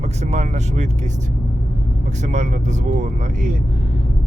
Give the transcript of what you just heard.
Максимальна швидкість, максимально дозволена. І